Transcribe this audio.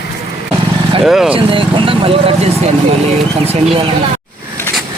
Cut చేయకుండా మళ్ళీ cut చేసేయండి, మళ్ళీ సెండ్ చేయాలని.